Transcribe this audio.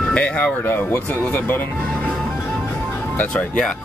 Hey Howard, what's that button? That's right, yeah.